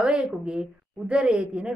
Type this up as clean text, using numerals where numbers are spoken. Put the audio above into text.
ගවයෙකුගේ උදරයේ තියෙන.